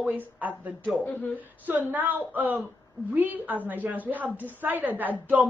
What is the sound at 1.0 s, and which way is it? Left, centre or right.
Speech, centre.